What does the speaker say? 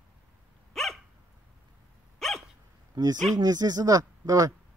Неси, неси сюда, давай.